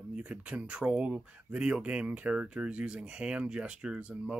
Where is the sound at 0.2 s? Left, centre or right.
Centre.